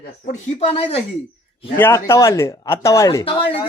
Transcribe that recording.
पण ही पान आहे का ही? हे आत्ता वाढले, आत्ता वाढले. आता वाढले.